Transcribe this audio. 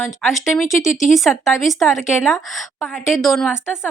अष्टमीची तिथी ही 27 तारखेला पहाटे 2 वाजता.